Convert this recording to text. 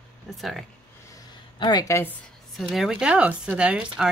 That's all right. All right, guys. So there we go. So there's our